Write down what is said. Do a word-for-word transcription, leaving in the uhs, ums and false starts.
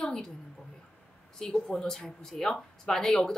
형이 되는 거예요. 그래서 이거 번호 잘 보세요. 그래서 만약에 여기다